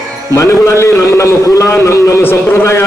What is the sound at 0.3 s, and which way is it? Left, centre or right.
A man's voice, left.